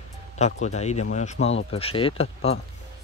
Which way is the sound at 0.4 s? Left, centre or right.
Left.